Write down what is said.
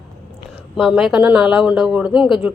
మా అమ్మాయి కన్నా నాలా ఉండకూడదు. ఇంకా జుట్టు.